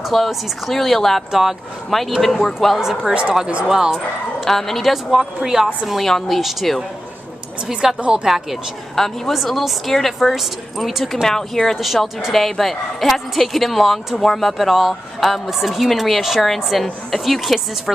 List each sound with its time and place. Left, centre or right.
0.1 s a woman's voice: centre
1.3 s speech: centre
2.2 s a woman's voice: centre
3.1 s speech: right
4.5 s speech: centre
4.9 s speech: centre
5.9 s a woman's voice: centre
8.0 s speech: right
8.9 s a woman's voice: centre
10.3 s a woman's voice: centre
11.2 s speech: centre
12.2 s a woman's voice: centre